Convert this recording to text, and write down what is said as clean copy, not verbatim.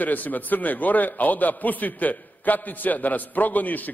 Interesima Crne Gore, a onda pustite Katića da nas progoni.